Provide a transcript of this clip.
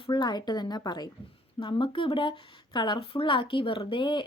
ഫുള്ളായിട്ട് തന്നെ പറയും. നമുക്കിവിടെ കളർഫുള്ളാക്കി വെറുതെ.